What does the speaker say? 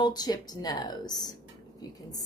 Chipped nose, if you can